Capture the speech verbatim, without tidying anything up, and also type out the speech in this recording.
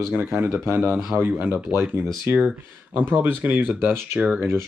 Is gonna kinda depend on how you end up liking this here. I'm probably just gonna use a desk chair and just